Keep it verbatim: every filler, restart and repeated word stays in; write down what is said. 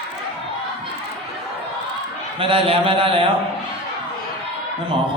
ไม่ได้แล้วไม่ได้แล้ว แม่หมอ.